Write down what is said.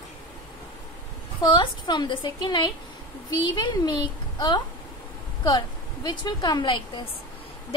First, from the second line, we will make a curve which will come like this.